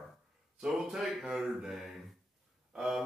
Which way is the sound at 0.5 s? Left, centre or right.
Centre.